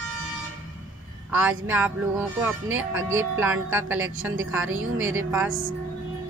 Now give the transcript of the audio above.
आज मैं आप लोगों को अपने अगेव प्लांट का कलेक्शन दिखा रही हूँ। मेरे पास।